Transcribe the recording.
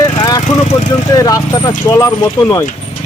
এখনও পর্যন্ত এই রাস্তাটা চলার মতো নয়।